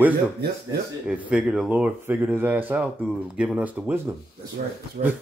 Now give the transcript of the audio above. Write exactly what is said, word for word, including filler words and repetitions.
Wisdom. Yep, yep, yep. That's it. It figured the Lord figured his ass out through giving us the wisdom. That's right. That's right.